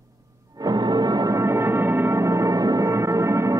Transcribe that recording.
(no speech)